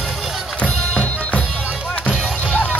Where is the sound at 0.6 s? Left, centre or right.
Left.